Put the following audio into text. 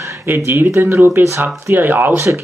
ඒ ජීවිතේන්ද්‍ර රූපේ ශක්තියයි ආයුෂ.